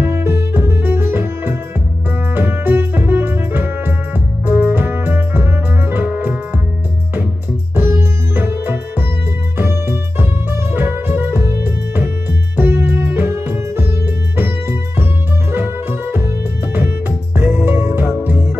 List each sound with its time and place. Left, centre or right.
0.0 s music: right
7.7 s music: right
14.3 s music: right
17.4 s music: right